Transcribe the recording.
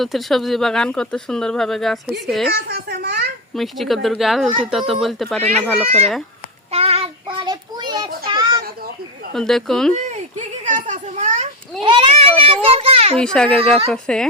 সবজি বাগান কত সুন্দরভাবে গাছ হয়েছে। মিষ্টি কদুর গাছ হয়েছে, তত বলতে পারে না ভালো করে। তারপরে পুঁই শাক। দেখুন, পুঁই শাকের গাছ আছে।